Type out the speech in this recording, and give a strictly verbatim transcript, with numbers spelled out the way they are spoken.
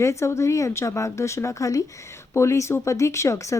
चौधरी यांच्या मार्गदर्शनाखाली पोलीस उपअधीक्षक.